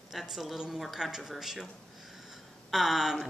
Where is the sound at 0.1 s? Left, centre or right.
Centre.